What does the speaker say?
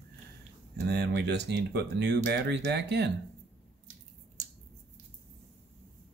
And then we just need to put the new batteries back in.